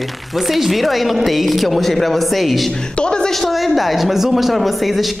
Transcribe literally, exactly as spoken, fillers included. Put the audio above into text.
Vocês viram aí no take que eu mostrei pra vocês todas as tonalidades, mas eu vou mostrar pra vocês as